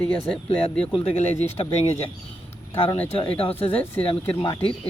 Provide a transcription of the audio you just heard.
ঠিক আছে, প্লেয়ার দিয়ে খুলতে গেলে এই জিনিসটা ভেঙে যায়, কারণ এটা হচ্ছে যে সিরামিকের মাটির।